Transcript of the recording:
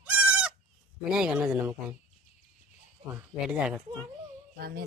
मने आई करना जन्म काई। वाह, बैठ जा कर।